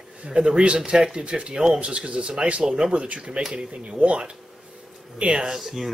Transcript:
And the reason Tech did 50 ohms is because it's a nice low number that you can make anything you want. And